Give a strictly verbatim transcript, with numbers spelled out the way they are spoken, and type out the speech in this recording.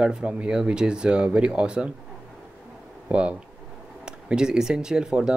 From here, which is uh, very awesome. Wow, which is essential for the.